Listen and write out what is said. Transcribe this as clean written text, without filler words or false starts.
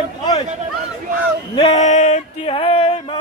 Nehmt die Helme!